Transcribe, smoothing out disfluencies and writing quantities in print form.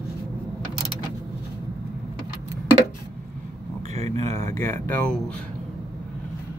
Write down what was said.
Okay, now I got those.